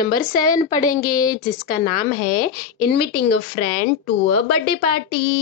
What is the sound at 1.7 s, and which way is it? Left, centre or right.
A woman's voice, left.